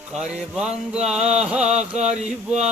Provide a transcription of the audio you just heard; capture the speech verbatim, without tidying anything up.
Gariban da gariban.